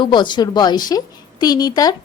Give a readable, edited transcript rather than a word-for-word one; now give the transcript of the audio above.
বছর বয়সে তিনি তার